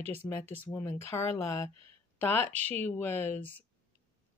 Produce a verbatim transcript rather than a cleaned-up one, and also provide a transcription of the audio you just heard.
I just met this woman, Carla, thought she was